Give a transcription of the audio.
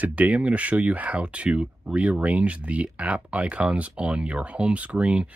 Today I'm going to show you how to rearrange the app icons on your home screen.